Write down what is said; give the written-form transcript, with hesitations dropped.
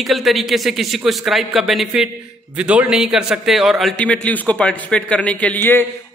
Legal तरीके से किसी को स्क्राइब का बेनिफिट विदहोल्ड नहीं कर सकते और अल्टीमेटली उसको पार्टिसिपेट करने के लिए।